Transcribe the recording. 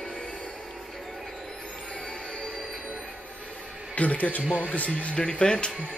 Gonna catch 'em all 'cause he's Danny Phantom.